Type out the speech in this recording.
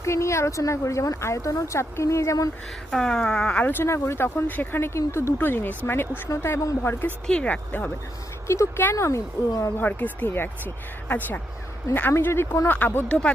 নিয়ে আলোচনা করি, যেমন আয়তন ও চাপকে নিয়ে যেমন আলোচনা করি, তখন সেখানে কিন্তু দুটো জিনিস মানে উষ্ণতা এবং ভরকে স্থির রাখতে হবে। কিন্তু কেন আমি ভরকে স্থির রাখছি? আচ্ছা, আমি যদি কোনো আবদ্ধ